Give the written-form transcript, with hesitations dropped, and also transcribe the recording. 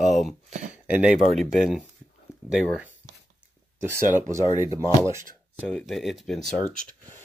And they've already been, the setup was already demolished, so it's been searched.